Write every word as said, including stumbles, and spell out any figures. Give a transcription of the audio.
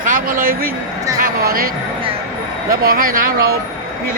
ครับก็เลยวิ่งข้ามมาฝั่งนี้ แล้วพอให้น้ำเราพี่